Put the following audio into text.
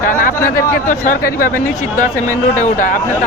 কারণ আপনাদেরকে তো সরকারিভাবে নিষিদ্ধ আছে মেন রোডে ওঠা, আপনি।